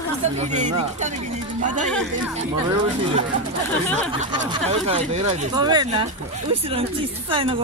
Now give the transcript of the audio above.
すいませんな。まだよろしいで。早く早く偉いです。ごめんな。後ろに小さいのが。